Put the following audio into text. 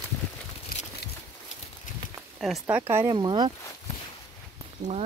Ăsta care mă